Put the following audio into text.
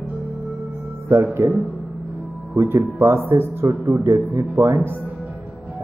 Circle which will passes through two definite points.